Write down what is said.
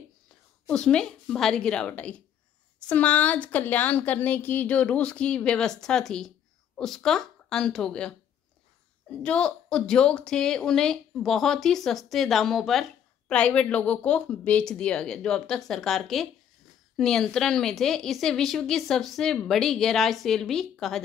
उसमें भारी गिरावट आई। समाज कल्याण करने की जो रूस की व्यवस्था थी उसका अंत हो गया। जो उद्योग थे उन्हें बहुत ही सस्ते दामों पर प्राइवेट लोगों को बेच दिया गया, जो अब तक सरकार के नियंत्रण में थे। इसे विश्व की सबसे बड़ी गैराज सेल भी कहा।